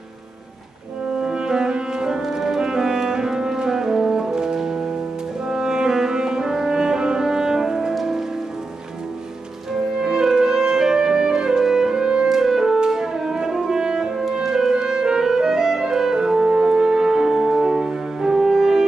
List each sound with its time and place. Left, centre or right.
1.2 s music: centre
10.0 s music: centre
12.3 s music: centre
14.4 s clarinet: centre